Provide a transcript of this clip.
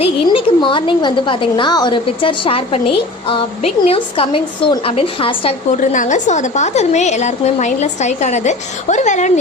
இன்னைக்கு மார்னிங் வந்து பார்த்தீங்கன்னா ஒரு பிக்சர் ஷேர் பண்ணி big news coming soon அப்படின்னு ஹேஷ்டேக் போட்டிருந்தாங்க. ஸோ அதை பார்த்ததுமே எல்லாருக்குமே மைண்டில் ஸ்ட்ரைக் ஆனது, ஒரு வேளை.